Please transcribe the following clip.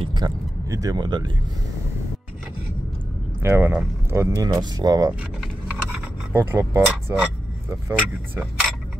Idemo dalje. Evo nam od Ninoslava poklopaca za felgice.